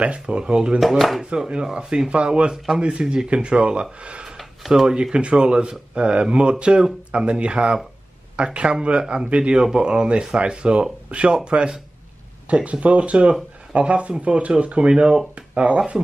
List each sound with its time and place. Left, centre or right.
0.0 s speech: right
0.7 s speech: centre
1.3 s speech: centre
4.4 s a sound: centre
4.9 s speech: centre